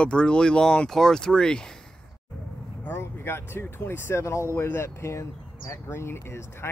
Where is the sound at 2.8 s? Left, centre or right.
Left.